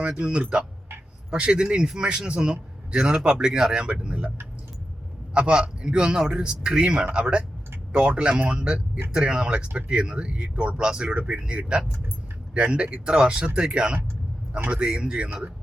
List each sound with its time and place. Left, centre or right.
0.1 s a man's voice: centre
5.3 s a man's voice: centre